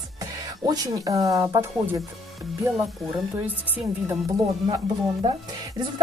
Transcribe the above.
Очень подходит белокурым, то есть всем видам блонда. Результат.